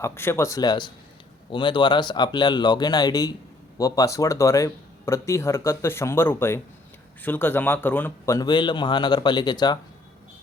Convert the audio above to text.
आक्षेप असल्यास उमेदवारास आपल्या log in ID व पासवर्डद्वारे प्रति हरकत 100 रुपये शुल्क जमा करून पनवेल महानगरपालिकेचा.